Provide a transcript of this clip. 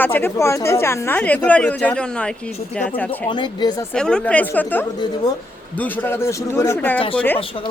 বাচ্চাকে পড়াতে চান না, রেগুলার ইউজের জন্য আর কি যারা চাচ্ছেন। অনেক ড্রেস আছে, এগুলোর প্রাইস কত? দিয়ে দিব 200 টাকা থেকে শুরু করে 200 টাকা করে। 400 500 টাকা।